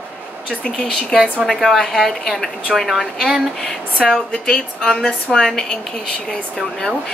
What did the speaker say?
Just in case you guys want to go ahead and join on in. So the dates on this one, in case you guys don't know,